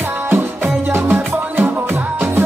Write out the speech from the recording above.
Ella me pone a volar.